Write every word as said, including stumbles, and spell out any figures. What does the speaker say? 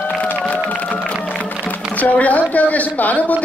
자, 우리 함께하고 계신 많은 분들.